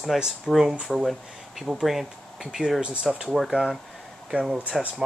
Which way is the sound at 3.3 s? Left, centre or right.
Centre.